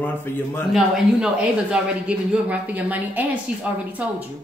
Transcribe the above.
Run for your money. No, and you know Ava's already given you a run for your money, and she's already told you.